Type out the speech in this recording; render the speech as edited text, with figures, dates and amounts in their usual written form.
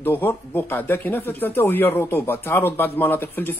ظهور بقع داكنه. الثالثة وهي الرطوبة، تعرض بعض المناطق في الجسم.